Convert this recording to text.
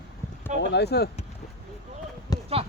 어, 나이스.